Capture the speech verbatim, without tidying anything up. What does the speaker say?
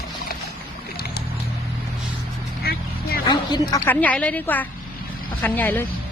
เอากินเอาขันใหญ่เลยดีกว่า เอาขันใหญ่เลย